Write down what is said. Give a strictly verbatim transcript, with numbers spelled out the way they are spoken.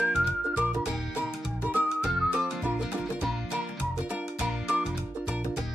(no speech)